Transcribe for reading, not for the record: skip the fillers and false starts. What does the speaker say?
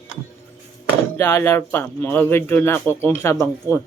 Dollar pa. Maka-withdraw na ako kung sa bangko.